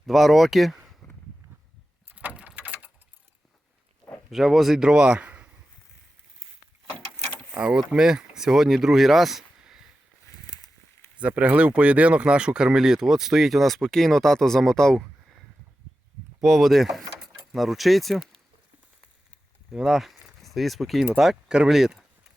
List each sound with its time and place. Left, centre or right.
0.0 s speech: centre
2.1 s vehicle: centre
2.6 s a sound: right
4.3 s a man's voice: centre
7.5 s speech: centre
10.3 s a sound: left
11.2 s speech: centre
16.4 s speech: centre
19.7 s speech: centre